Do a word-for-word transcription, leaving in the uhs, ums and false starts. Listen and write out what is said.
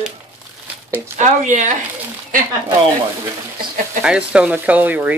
Oh yeah. Oh my goodness. I just told Nicole you were.